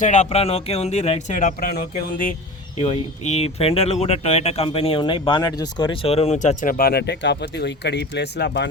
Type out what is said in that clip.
Side apron okay ఉంది, right side apron okay ఉంది. ఇగో ఈ ఫెండర్లు కూడా టొయోటా కంపెనీ ఉన్నాయి. బానట్ చూసుకోరి, షోరూమ్ నుంచి వచ్చిన బానటే. కాకపోతే ఇగో ఇక్కడ ఈ ప్లేస్లో బానట్.